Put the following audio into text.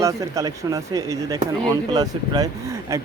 প্লাসের কালেকশন আছে। এই যে দেখেন, ওয়ান প্লাসের প্রায়।